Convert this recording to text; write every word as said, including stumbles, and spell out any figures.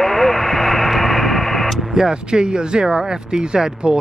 Yes, G zero F D Z, Paul.